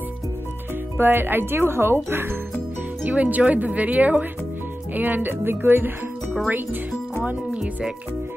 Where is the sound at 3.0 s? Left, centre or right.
Right.